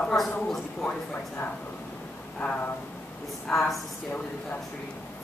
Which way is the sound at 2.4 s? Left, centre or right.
Left.